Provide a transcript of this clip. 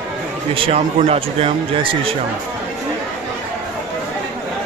ये श्याम कुंड आ चुके हैं हम। जय श्री श्याम।